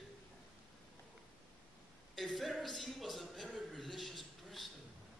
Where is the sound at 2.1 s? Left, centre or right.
Centre.